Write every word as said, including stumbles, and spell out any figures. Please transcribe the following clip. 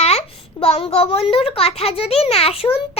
বঙ্গবন্ধুর কথা যদি না শুনতাম।